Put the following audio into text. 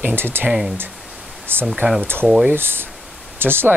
Entertained, some kind of toys, just like.